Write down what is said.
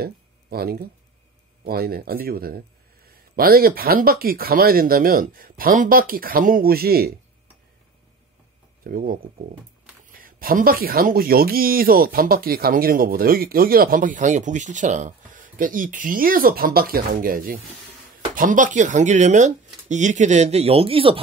어, 아닌가? 어, 아니네. 안 뒤집어도 되네. 만약에 반바퀴 감아야 된다면 반바퀴 감은 곳이, 자, 요거만 꽂고, 반바퀴 감은 곳이 여기서 반바퀴 감기는 것보다 여기가 반바퀴 감기가 보기 싫잖아. 그러니까 이 뒤에서 반바퀴가 감겨야지. 반바퀴가 감기려면 이게 이렇게 되는데 여기서.